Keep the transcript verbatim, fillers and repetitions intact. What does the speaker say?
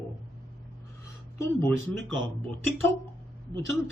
또 뭐 있습니까? 뭐 틱톡? 뭐 저는.